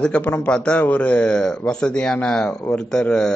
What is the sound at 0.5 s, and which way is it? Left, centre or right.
A man's voice, centre.